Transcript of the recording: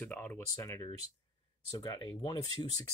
To the Ottawa Senators. So got a 1 of 2